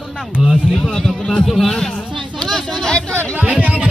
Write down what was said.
Oh, sige po, pag pumasok ha.